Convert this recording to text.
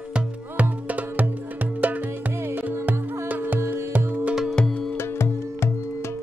Om Gam Ganapataye Namaha.